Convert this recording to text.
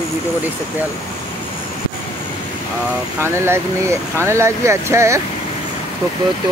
Video को देख सकते हैं। खाने लायक नहीं है, खाने लायक भी अच्छा है। तो।